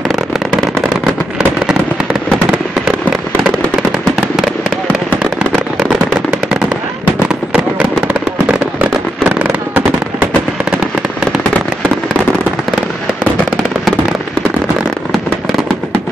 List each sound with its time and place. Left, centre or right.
9.2 s fireworks: right